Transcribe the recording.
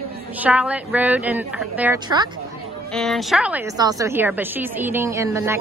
Charlotte rode in their truck, and Charlotte is also here, but she's eating in the next.